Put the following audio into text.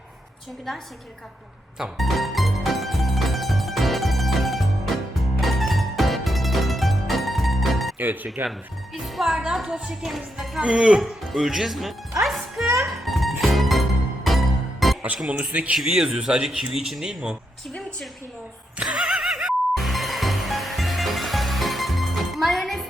Çünkü daha şekeri katmadım. Tamam. Evet, şekermiş. Bir su bardağı toz şekerimizi de kattık. Öleceğiz mi? Aşkım. Aşkım, onun üstünde kivi yazıyor. Sadece kivi için değil mi o? Kivi mi çırpayım olsun? Mayonez.